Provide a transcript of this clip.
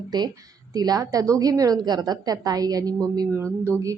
ते तिला त्या दोघी मिळून करतात, त्या ताई आणि मम्मी मिळून दोघी.